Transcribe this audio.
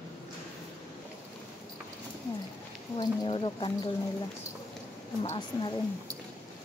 Ayan, €1 candle nila. Tumaas na rin.